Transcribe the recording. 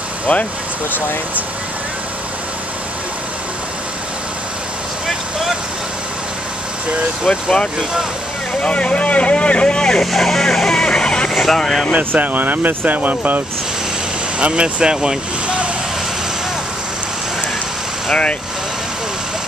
What? Switch lanes. Switch boxes. Switch boxes. Oh. Sorry, I missed that one. I missed that one, folks. I missed that one. All right.